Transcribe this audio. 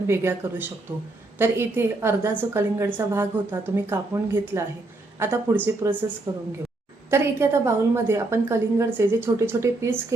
वेगळ्या करू शकतो. तर इथे अर्धा जो कलिंगडचा भाग होता तो मी कापून घेतला आहे. आता पुढची प्रोसेस करून घेऊ. तर इथे आता बाउलमध्ये आपण कलिंगडचे जे छोटे छोटे पीस